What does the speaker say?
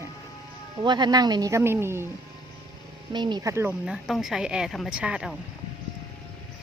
เพราะว่าถ้านั่งในนี้ก็ไม่มีพัดลมนะ ต้องใช้แอร์ธรรมชาติเอา